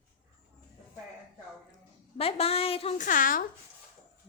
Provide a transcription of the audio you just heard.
กาแฟอันเก่ายัง บายบาย ทองขาว